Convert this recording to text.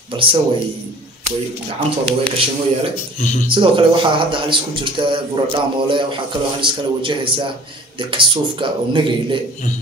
Balse way gacantooda way gashay Mooyaale. Sidoo kale waxaa hadda halis ku jirta Guradhaamoole, waxaa kaloo halis kale wajahaysa Dekasuufka oo Nageyle.